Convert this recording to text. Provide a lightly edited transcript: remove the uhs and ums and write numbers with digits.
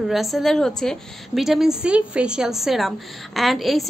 রাসেলের হচ্ছে vitamin C facial serum. And এই